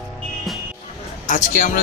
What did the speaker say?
আজকে আমরা